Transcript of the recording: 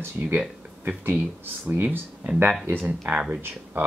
You get 50 sleeves, and that is an average